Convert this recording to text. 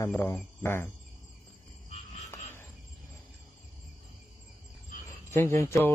ម្ដងបាទ។ អញ្ចឹងយើងចូល។